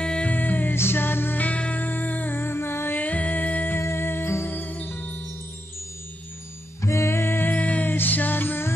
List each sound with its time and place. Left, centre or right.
0.0 s music: centre
0.7 s music: left
1.4 s music: left
3.0 s music: left
3.7 s music: left
6.8 s music: left
7.5 s music: left